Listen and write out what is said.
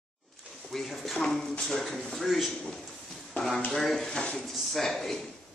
We have come to a conclusion, and I'm very happy to say